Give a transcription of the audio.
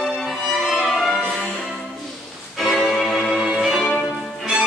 (no speech)